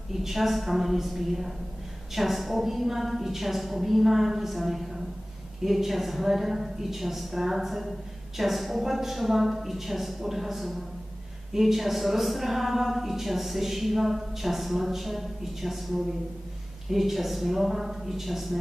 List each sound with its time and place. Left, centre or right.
0.1 s speech: centre